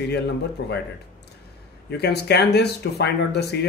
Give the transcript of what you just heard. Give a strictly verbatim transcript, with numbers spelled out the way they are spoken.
Serial number provided. You can scan this to find out the serial.